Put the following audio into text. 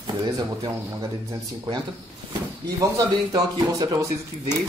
Beleza? Eu vou ter um HD 250. E vamos abrir então aqui e mostrar pra vocês o que veio.